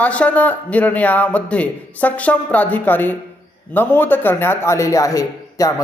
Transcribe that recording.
शासन निर्णयामध्ये सक्षम प्राधिकारी नमूद करण्यात आलेले आहे. त्यामध्ये.